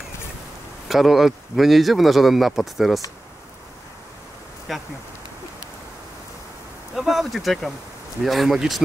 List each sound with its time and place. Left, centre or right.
0.8 s speech: centre
4.7 s speech: centre
7.0 s speech: centre